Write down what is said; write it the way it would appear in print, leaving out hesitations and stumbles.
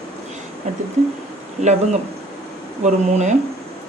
அடுத்தது லவங்கம் ஒரு 3.